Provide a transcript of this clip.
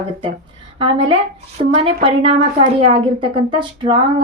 ಆಗುತ್ತೆ. ಆಮೇಲೆ ತುಂಬಾ ಪರಿಣಾಮಕಾರಿ ಆಗಿರ್ತಕ್ಕಂಥ ಸ್ಟ್ರಾಂಗ್.